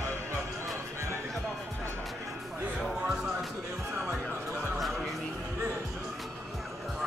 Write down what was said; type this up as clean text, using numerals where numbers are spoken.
Yeah, Pharcyde too. They don't sound like much. Yeah.